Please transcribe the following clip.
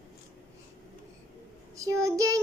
شوقا.